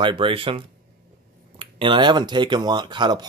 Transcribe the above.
Vibration. And I haven't taken one cut apart.